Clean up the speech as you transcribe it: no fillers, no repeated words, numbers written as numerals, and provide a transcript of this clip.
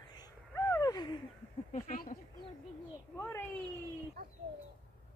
वो रही।